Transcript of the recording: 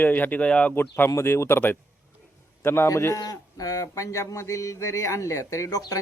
ह्या ठिकाणी या गोट फार्ममध्ये उतरतायत त्यांना म्हणजे त्यांना, पंजाबमधील जरी आणल्या तरी डॉक्टर.